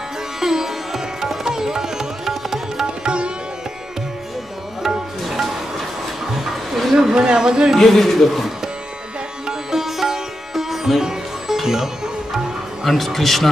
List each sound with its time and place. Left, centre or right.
0.4 s music: centre
3.0 s sitar: right
4.8 s music: centre
6.3 s a sound: centre
7.2 s speech: right
7.8 s a man's voice: centre
9.5 s music: centre
12.8 s a man's voice: centre